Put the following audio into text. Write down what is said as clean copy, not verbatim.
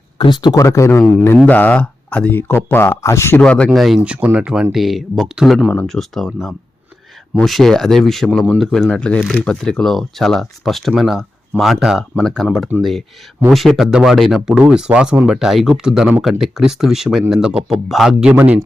క్రీస్తు కొరకైన నింద అది గొప్ప ఆశీర్వాదంగా ఎంచుకున్నటువంటి భక్తులను మనం చూస్తూ ఉన్నాం. మోషే అదే విషయంలో ముందుకు వెళ్ళినట్లుగా హెబ్రీ పత్రికలో చాలా స్పష్టమైన మాట మనకు కనబడుతుంది. మోషే పెద్దవాడైనప్పుడు విశ్వాసమును బట్టి ఐగుప్తు ధనము కంటే క్రీస్తు విషయమైన నింద గొప్ప భాగ్యమని.